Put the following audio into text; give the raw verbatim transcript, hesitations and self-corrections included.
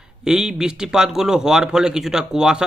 এই বৃষ্টিপাতগুলো হওয়ার ফলে কিছুটা কুয়াশা।